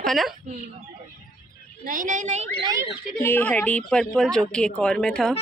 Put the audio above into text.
है ना? नहीं नहीं नहीं नहीं। ये है डीप पर्पल जो कि एक और में था।